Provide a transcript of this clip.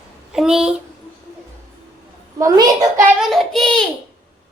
आणि मम्मी, तू काय बनवती?